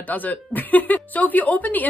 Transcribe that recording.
Does it. So if you open the